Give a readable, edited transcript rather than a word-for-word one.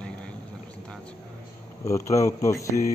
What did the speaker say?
Igraju za reprezentaciju. Trenutno si